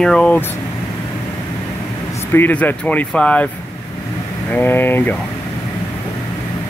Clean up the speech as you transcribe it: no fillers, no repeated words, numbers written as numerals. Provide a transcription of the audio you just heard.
Year olds. Speed is at 25 and go.